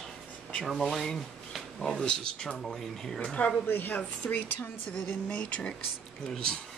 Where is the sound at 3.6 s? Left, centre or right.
Left.